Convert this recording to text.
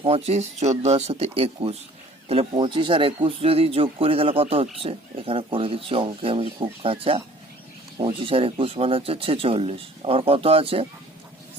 25, 14 আর সাথে 21। তাহলে 25 আর 21 যদি যোগ করি তাহলে কত হচ্ছে? এখানে করে দিচ্ছি, অঙ্কে আমি খুব কাঁচা। 25 আর 21 মানে হচ্ছে 46। আমার কত আছে?